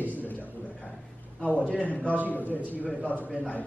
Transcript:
识的角度来看。那我今天很高兴有这个机会到这边来。